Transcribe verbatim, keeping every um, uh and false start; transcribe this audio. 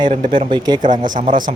ரெண்டு பேரும் போய் கேட்குறாங்க, சமரசம்.